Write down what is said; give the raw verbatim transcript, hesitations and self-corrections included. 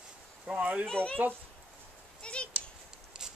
Så er litt opptatt. Erik.